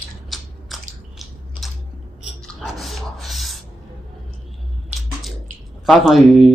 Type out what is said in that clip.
大蒜鱼。